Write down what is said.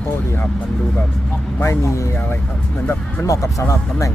ดีครับ มันดูแบบไม่มีอะไรครับ เหมือนแบบมันเหมาะกับสำหรับตำแหน่ง